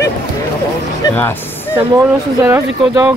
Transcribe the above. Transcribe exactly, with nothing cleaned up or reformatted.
Krass. Samo ono su za razliku od ovog.